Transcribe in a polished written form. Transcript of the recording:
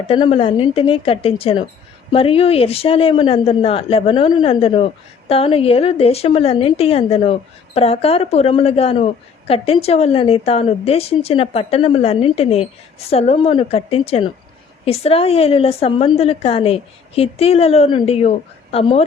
పట్టణములన్నింటినీ కట్టించెను. మరియు యెరూషలేమునందున్న లెబానోనునందును తాను ఏలు దేశములన్నింటి యందును ప్రాకారపురములుగాను కట్టించవలనని తాను ఉద్దేశించిన పట్టణములన్నింటినీ సొలొమోను కట్టించెను. ఇశ్రాయేలీయుల సంబంధులు కాని హిత్తీయులలో నుండి.